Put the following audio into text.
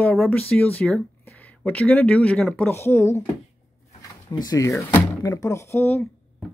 Rubber seals here. What you're going to do is you're going to put a hole. Let me see here. I'm going to put a hole.